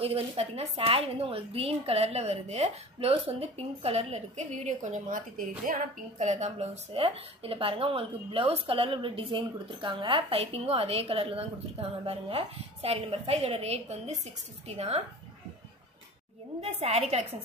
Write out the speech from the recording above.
இது வந்து பார்த்தீங்கன்னா saree வந்து உங்களுக்கு க்ரீன் கலரில் வருது. ப்ளவுஸ் வந்து பிங்க் கலரில் இருக்குது. வீடியோ கொஞ்சம் மாற்றி தெரியுது, ஆனால் பிங்க் கலர் தான் ப்ளவுஸு. இதில் பாருங்கள், உங்களுக்கு ப்ளவுஸ் கலரில் உள்ள டிசைன் கொடுத்துருக்காங்க. பைப்பிங்கும் அதே கலரில் தான் கொடுத்துருக்காங்க பாருங்கள். Saree number 5. இதோட ரேட் வந்து 650 தான். எந்த saree collections.